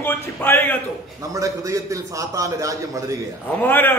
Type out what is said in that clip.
को छिपाएगा तो നമ്മുടെ ഹൃദയത്തിൽ സാത്താന്റെ രാജ്യം വളരുകയാണ്. हमारा।